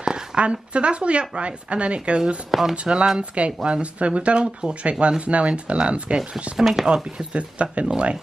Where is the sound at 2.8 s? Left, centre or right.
Right.